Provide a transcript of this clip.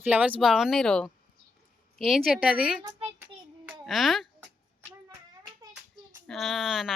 Flowers బాగున్నాయి రో. ఏం చెట్టు అది? ఆ? ఆ.